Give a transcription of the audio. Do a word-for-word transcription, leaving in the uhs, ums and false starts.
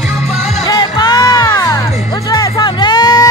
เย่ป้าอุจจาระทำเด้